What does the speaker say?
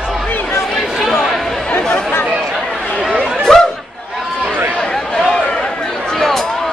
Woo!